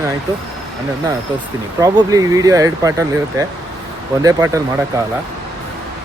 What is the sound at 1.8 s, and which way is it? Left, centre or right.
Speech, centre.